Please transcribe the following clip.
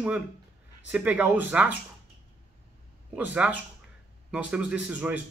Um ano. Você pegar Osasco, nós temos decisões.